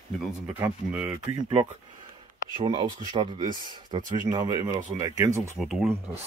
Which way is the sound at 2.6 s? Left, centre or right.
Centre.